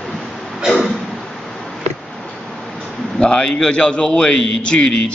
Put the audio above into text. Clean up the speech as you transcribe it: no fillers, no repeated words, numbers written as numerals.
啊，一个叫做位移距离。